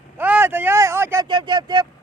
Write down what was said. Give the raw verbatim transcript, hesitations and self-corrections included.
เอ้ยแต่เย้ยโอ้ยเจ็บเจ็บเจ็บเจ็บ